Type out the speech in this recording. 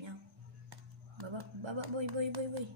Meow. Baba, baba, boy, boy, boy, boy.